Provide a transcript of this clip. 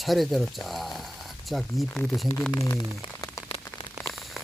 차례대로 쫙쫙 이쁘게도 생겼네.